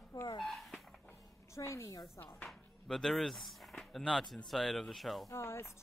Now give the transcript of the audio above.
For training yourself. But there is a nut inside of the shell. Oh, it's